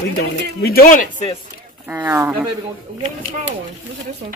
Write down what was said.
We doing it. We doing it, sis. That baby gonna get the small one. Look at this one.